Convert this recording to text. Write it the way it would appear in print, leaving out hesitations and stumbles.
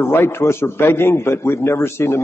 Write to us are begging, but we've never seen a